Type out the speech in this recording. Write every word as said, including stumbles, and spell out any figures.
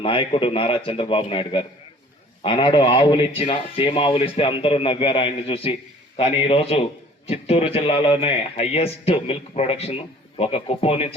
నాయకుడు నారా చంద్రబాబు నాయుడు గారు. ఆనాడు ఆవులు ఇచ్చిన సీమ ఆవులు ఇస్తే అందరూ నవ్వారు ఆయన్ని చూసి. కానీ ఈరోజు చిత్తూరు జిల్లాలోనే highest milk production ఒక కుప్పం నుంచి.